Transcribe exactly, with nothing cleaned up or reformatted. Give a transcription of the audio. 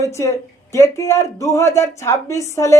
হয়েছে। কেকেআর দু হাজার ছাব্বিশ সালে।